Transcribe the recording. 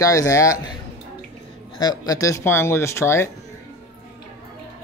Guys at this point, I'm going to just try it.